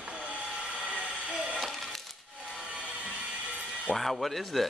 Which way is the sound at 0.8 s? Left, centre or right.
Right.